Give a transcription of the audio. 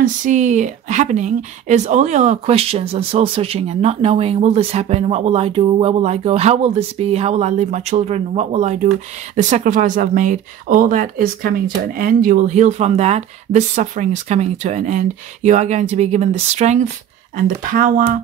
See happening is all your questions and soul searching and not knowing, will this happen? What will I do? Where will I go? How will this be? How will I leave my children? What will I do? The sacrifice I've made, all that is coming to an end. You will heal from that. This suffering is coming to an end. You are going to be given the strength and the power.